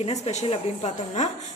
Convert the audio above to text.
என்ன ஸ்பெஷல் அப்படின்னு பார்த்தோம்னா,